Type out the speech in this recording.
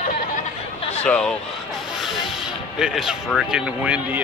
So it is freaking windy.